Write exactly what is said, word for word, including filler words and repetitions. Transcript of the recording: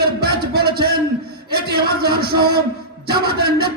Batch বলেছেন, এটি আজহার সহ জামাতের।